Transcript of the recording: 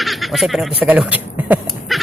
Unsay paniudto sa Tagalog?